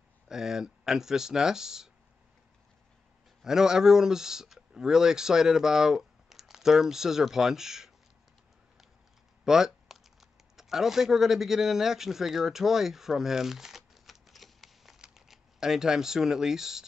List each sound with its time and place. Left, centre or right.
0.3 s speech: centre
3.4 s speech: centre
9.4 s typing: centre
10.5 s a man's voice: centre